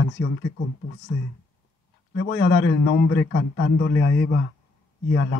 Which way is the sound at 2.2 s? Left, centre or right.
Left.